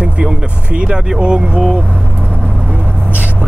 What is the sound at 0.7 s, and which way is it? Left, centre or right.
Speech, right.